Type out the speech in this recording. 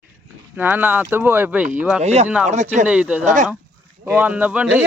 ഞാൻ നേരത്തെ പോയപ്പോ ഈ ബക്കറ്റ് നിറച്ചുണ്ടായിട്ട് സാധനം വന്നപ്പോ.